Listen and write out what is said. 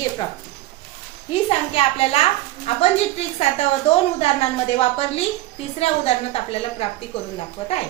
प्राप्ती. ही संख्या आपल्याला आपण जी ट्रिक्स आता दोन उदाहरणांमध्ये वापरली, तिसऱ्या उदाहरणात आपल्याला प्राप्ती करून दाखवत आहे.